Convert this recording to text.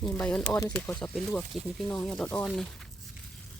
นี่ใบอ่อนๆสิเขาจะเอาไปลวกกินนี่พี่น้องยอดอ่อนๆนี่